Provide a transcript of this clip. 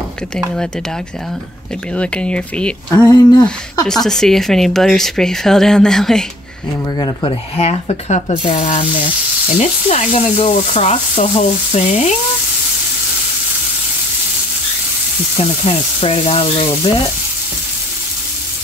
Good thing we let the dogs out. They'd be licking your feet. I know. Just to see if any butter spray fell down that way. And we're going to put a half a cup of that on there. And it's not going to go across the whole thing. Just going to kind of spread it out a little bit.